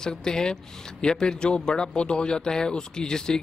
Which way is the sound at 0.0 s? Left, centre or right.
Centre.